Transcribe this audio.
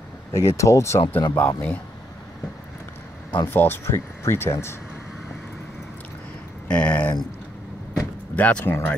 They get told something about me on false pretense. And that's when I